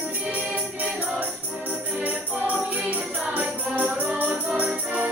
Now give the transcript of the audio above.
Дзвін, дзвіночку, степом їжджай, вороночку.